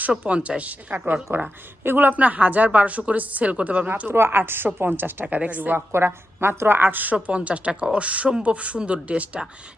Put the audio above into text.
850 cutwork করা, এগুলো আপনার 1000-1200 করে সেল করতে পারবেন। মাত্র 850 টাকা। দেখছি ওয়ার্ক করা, মাত্র 850 টাকা। অসম্ভব সুন্দর ড্রেসটা।